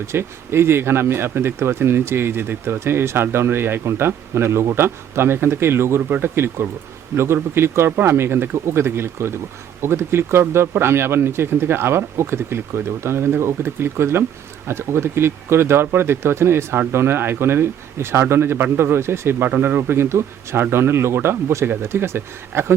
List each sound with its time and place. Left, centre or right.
0.1 s speech: right
6.0 s speech: right
7.1 s speech: right
19.5 s speech: right